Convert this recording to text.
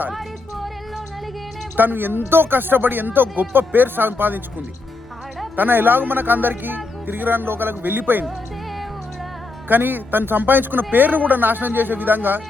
తను ఎంతో కష్టపడి ఎంతో గొప్ప పేరు సంపాదించుకుంది. తన ఎలాగో మనకు అందరికీ తిరిగి రాని లోకాలకు వెళ్ళిపోయింది. కానీ తను సంపాదించుకున్న పేరును కూడా నాశనం చేసే విధంగా.